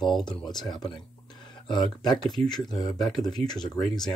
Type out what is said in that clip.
Involved in what's happening. Back to the Future is a great example.